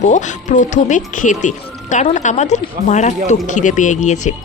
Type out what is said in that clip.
প্রথমে খেতে, কারণ আমাদের মারাত্মক খিদে পেয়ে গিয়েছে।